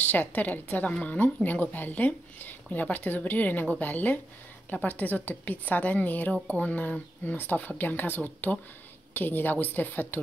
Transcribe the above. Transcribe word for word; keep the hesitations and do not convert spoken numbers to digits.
Pochette realizzata a mano in ecopelle, quindi la parte superiore in ecopelle, la parte sotto è pizzata in nero con una stoffa bianca sotto che gli dà questo effetto.